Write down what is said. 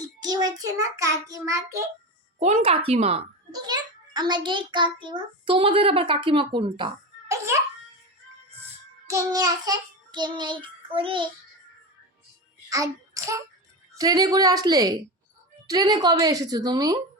কি হচ্ছে না কাকিমাকে? কোন কাকিমা? আমাদের কাকিমা। তোমাদের আবার কাকিমা কোনটা? এই যে কেনে আসে, কেনে করে আচ্ছা। ট্রেনে করে আসলে? ট্রেনে কবে এসেছো তুমি?